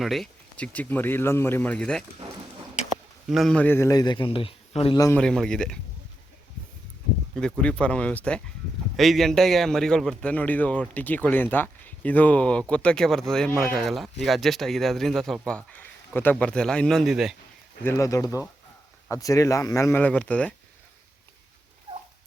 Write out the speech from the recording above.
ನೋಡಿ, ಚಿಕ್ಕ ಚಿಕ್ಕ ಮರಿ. ಇಲ್ಲೊಂದು ಮರಿ ಮಲಗಿದೆ, ಇನ್ನೊಂದು ಮರಿ ಅದೆಲ್ಲ ಇದೆ ಕಣ್ರಿ. ನೋಡಿ, ಇಲ್ಲೊಂದು ಮರಿ ಮಲಗಿದೆ. ಇದು ಕುರಿ ಫಾರಂ ವ್ಯವಸ್ಥೆ. 5 ಗಂಟೆಗೆ ಮರಿಗಳು ಬರ್ತದೆ ನೋಡಿ. ಇದು ಟಿಕ್ಕಿ ಕೋಳಿ ಅಂತ. ಇದು ಕೊತ್ತಕ್ಕೆ ಬರ್ತದೆ, ಏನು ಮಾಡೋಕ್ಕಾಗಲ್ಲ. ಈಗ ಅಡ್ಜಸ್ಟ್ ಆಗಿದೆ, ಅದರಿಂದ ಸ್ವಲ್ಪ ಕೊತ್ತಕ್ಕೆ ಬರ್ತಾಯಿಲ್ಲ. ಇನ್ನೊಂದಿದೆ, ಇದೆಲ್ಲ ದೊಡ್ಡದು, ಅದು ಸರಿಯಿಲ್ಲ, ಮೇಲೆ ಮೇಲೆ ಬರ್ತದೆ.